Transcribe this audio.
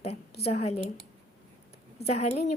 Взагалі. Взагалі.